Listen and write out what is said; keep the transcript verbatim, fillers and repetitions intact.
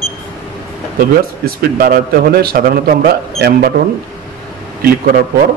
তো viewers, speed বাড়াতে হলে সাধারণত আমরা M button click করার পর।